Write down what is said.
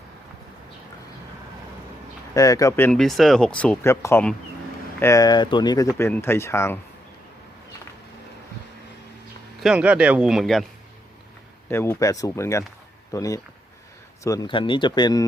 แอร์ก็เป็นบิเซอร์6สูบครับคอม แอร์ตัวนี้ก็จะเป็นไทชาง เครื่องก็แดวูเหมือนกัน แดวู8สูบเหมือนกัน ตัวนี้ ส่วนคันนี้จะเป็น